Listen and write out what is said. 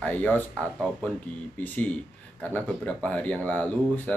iOS ataupun di PC. Karena beberapa hari yang lalu saya